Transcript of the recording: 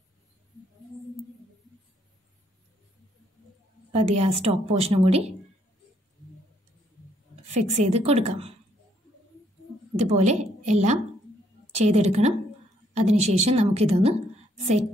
പതിയെ ആ സ്റ്റോക്ക് പോർഷനും കൂടി ഫിക്സ് ചെയ്ത് കൊടുക്കാം. ഇതുപോലെ എല്ലാം ചെയ്തെടുക്കണം. അതിനുശേഷം നമുക്കിതൊന്ന് സെറ്റ്.